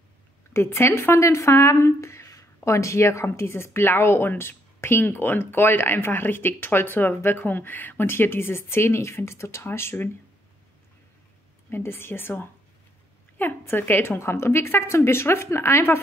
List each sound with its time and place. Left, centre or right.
0.5 s speech: left
11.7 s speech: left